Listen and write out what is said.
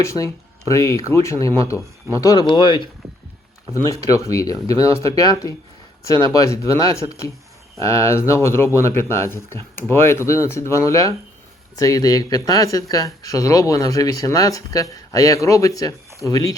Прикручений мотор. Мотори бувають в них трьох видів. 95-й, це на базі 12-ки, з нього зроблена 15-ка. Буває 11.2.0, це йде як 15-ка, що зроблена вже 18-ка, а як робиться, увеличується.